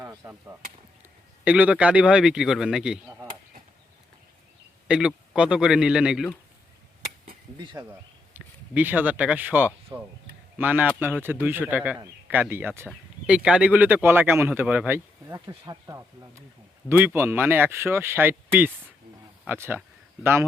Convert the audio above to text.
এগুলো তো কাদিভাবে বিক্রি করবেন নাকি? এগুলো কত করে নিলেন এগুলো? 20,000। 20,000 টাকা শ, মানে আপনার হচ্ছে 200 টাকা কাদি। আচ্ছা, এই কাদিগুলোতে কলা কেমন হতে পারে ভাই? 160টা আছে। 2 পন মানে 160 পিস। আচ্ছা, দাম।